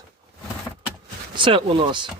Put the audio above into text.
Це у нас.